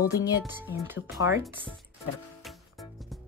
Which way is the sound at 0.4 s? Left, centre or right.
Centre.